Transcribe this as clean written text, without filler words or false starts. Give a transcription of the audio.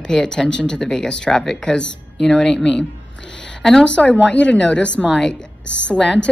Pay attention to the Vegas traffic because, you know, it ain't me. And also I want you to notice my slanted.